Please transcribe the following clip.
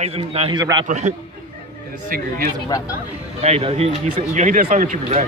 Now he's a rapper. He's a singer. He doesn't rap. Hey, he did a song with Trippie Redd.